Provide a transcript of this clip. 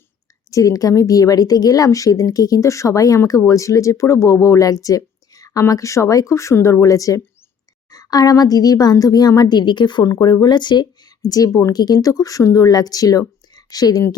যেদিনকে আমি বিয়েবাড়িতে গেলাম সেদিনকে কিন্তু সবাই আমাকে বলছিল যে পুরো বউ বউ লাগছে, আমাকে সবাই খুব সুন্দর বলেছে। আর আমার দিদির বান্ধবী আমার দিদিকে ফোন করে বলেছে যে বোনকে কিন্তু খুব সুন্দর লাগছিল সেদিনকে।